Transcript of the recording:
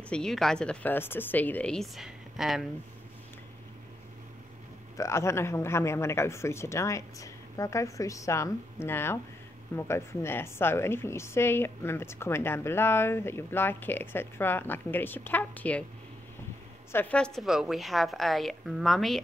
So you guys are the first to see these. But I don't know how many I'm going to go through tonight. But I'll go through some now and we'll go from there. So anything you see, remember to comment down below that you would like it, etc. And I can get it shipped out to you. So first of all, we have a mummy.